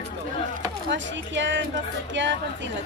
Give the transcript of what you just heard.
Huab Sib thiab Nkauj Xwb thiab Paj Ntxi lawv.